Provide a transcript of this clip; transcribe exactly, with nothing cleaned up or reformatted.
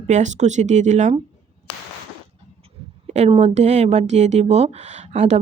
পেঁয়াজ কুচি দিয়ে দিলাম। এর মধ্যে এবার দিয়ে দিব আদা।